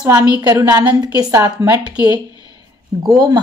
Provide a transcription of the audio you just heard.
स्वामी करुणानंद के साथ मठ के गो।